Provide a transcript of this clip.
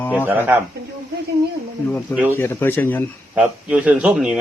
เขตสารคาม เพิ่นอยู่อำเภอเชียงยืนบ่ อยู่อำเภอเขตอำเภอเชียงยืน ครับ อยู่ชื่นชมนี่